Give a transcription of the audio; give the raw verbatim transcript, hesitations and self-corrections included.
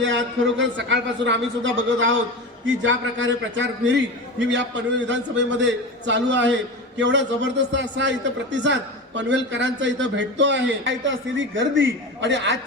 आज खरोखर सकाळपासून आम्ही सुद्धा बघत आहोत की ज्या प्रकारे प्रचार फेरी ही या पनवेल विधानसभेमध्ये चालू आहे, केवढा जबरदस्त असा इथं प्रतिसाद पनवेलकरांचा इथं भेटतो आहे. इथं असलेली गर्दी आणि आज.